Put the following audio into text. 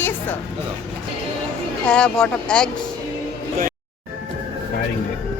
Yes, sir. I have bought up eggs. Firing.